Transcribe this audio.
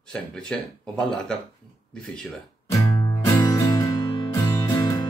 Semplice o ballata difficile.